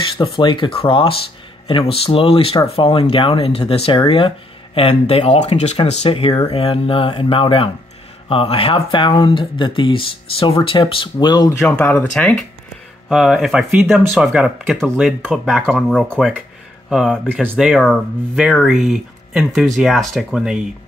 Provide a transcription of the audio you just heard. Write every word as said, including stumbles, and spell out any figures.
The flake across, and it will slowly start falling down into this area, and they all can just kind of sit here and, uh, and mow down. Uh, I have found that these silvertips will jump out of the tank uh, if I feed them, so I've got to get the lid put back on real quick uh, because they are very enthusiastic when they eat.